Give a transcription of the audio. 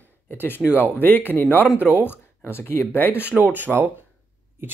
Het is nu al weken enorm droog en als ik hier bij de slootswal iets